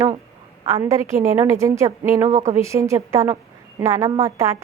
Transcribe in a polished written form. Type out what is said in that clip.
అందరికీ నేను ఒక విషయం చెప్తాను. నానమ్మ తాత.